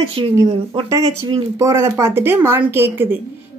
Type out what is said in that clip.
ஒட்டகச்சிவிங்கி வரும். ஒட்டகச்சிவிங்கி போகிறத பார்த்துட்டு மான் கேட்குது.